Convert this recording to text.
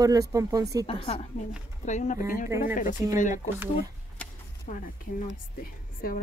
Por los pomponcitos. Ajá, mira, trae una pequeña abertura, pero sí trae la costura para que no se abra.